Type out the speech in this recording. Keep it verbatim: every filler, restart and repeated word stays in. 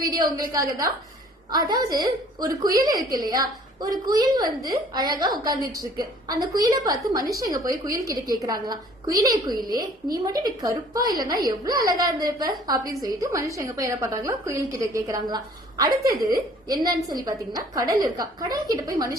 Video உங்களுக்காக தான். அதாவது ஒரு குயில் இருக்கு இல்லையா, ஒரு குயில் வந்து அழகா உட்கார்ந்துட்டு இருக்கு. அந்த குயிலை பார்த்து மனுஷங்க போய் குயில் கிட்ட கேக்குறாங்களாம், குயிலே குயிலே நீ மட்டும் இப்படி கருப்பா இல்லைன்னா எவ்வளவு அழகா இருந்திருப்ப அப்படின்னு சொல்லிட்டு மனுஷங்க போய் என்ன பண்றாங்களா, குயில் கிட்ட கேக்குறாங்களாம். அடுத்தது என்னன்னு சொல்லி பாத்தீங்கன்னா கடல் இருக்கா, கடல் கிட்ட போய் மனுஷ.